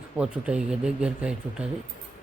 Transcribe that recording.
పోతుంటాయి, ఇక దగ్గరికి అవుతుంటుంది.